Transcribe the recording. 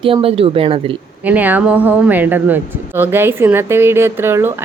150 രൂപയാണ് അതിൽ. അങ്ങനെ ആ മോഹവും വേണ്ടെന്ന് വെച്ചു. സോ ഗൈസ്, ഇന്നത്തെ വീഡിയോ ഇത്രയേ ഉള്ളൂ.